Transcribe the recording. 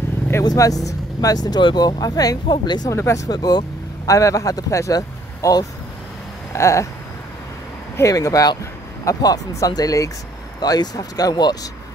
It was most, most enjoyable. I think probably some of the best football I've ever had the pleasure of hearing about, apart from Sunday leagues that I used to have to go and watch.